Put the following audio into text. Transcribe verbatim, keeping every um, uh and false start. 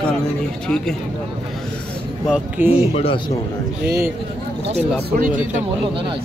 कर लें जी, ठीक है। बाकी बड़ा सोहना है। ये उसके लापड़ वगैरह चेक कर।